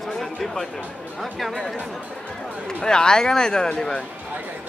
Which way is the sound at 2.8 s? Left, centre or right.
Centre.